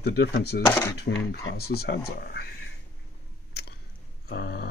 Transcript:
The differences between Klaus's heads are.